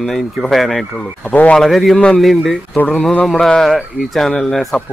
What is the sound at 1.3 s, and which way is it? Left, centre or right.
Speech, left.